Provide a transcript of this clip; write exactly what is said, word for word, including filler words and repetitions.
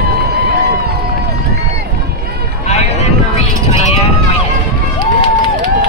Ireland Marie Diane Whitehead.